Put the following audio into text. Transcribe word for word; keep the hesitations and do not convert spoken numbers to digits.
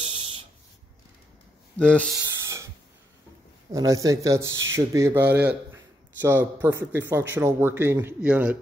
This, and I think that should be about it. It's a perfectly functional working unit.